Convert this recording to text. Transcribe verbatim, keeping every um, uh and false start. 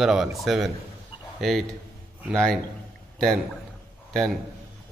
రావాలి. Seven eight nine ten ten.